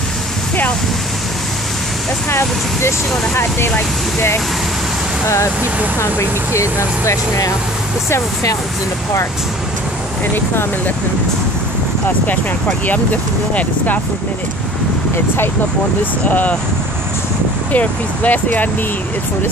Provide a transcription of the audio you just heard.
Fountain. That's kind of a tradition on a hot day like today. People come bring me kids and I'm splashing around. There's several fountains in the park, and they come and let them splash around the park. Yeah, I'm definitely gonna have to stop for a minute and tighten up on this hair piece. Last thing I need is for this.